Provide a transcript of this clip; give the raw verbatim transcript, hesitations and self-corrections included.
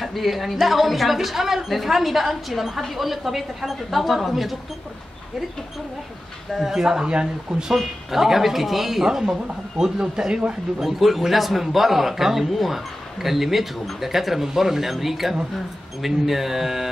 بي- يعني لا هو مش بيخليك مفيش أمل. لأن- وافهمي بقى انت لما حد يقول لك طبيعة الحالة تتدهور طبعاً. ومش دكتور، يا ريت دكتور واحد ده انت سبعة. يعني consult. دي جابت كتير. آه ما بقول لحضرتك، ولو تقرير واحد بيبقى وكل وناس من بره كلموها، كلمتهم دكاترة من بره، من أمريكا ومن.